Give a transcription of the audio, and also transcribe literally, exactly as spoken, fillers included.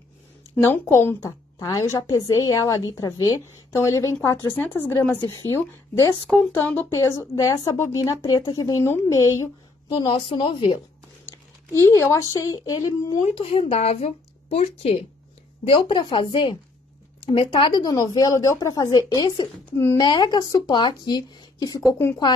Não conta, tá? Eu já pesei ela ali pra ver. Então, ele vem quatrocentas gramas de fio, descontando o peso dessa bobina preta que vem no meio do nosso novelo. E eu achei ele muito rendável, porque deu pra fazer metade do novelo, deu pra fazer esse mega suplá aqui, que ficou com